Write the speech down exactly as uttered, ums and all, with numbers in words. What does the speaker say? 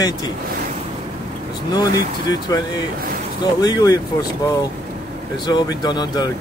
There's no need to do twenty. It's not legally enforceable. It's all been done under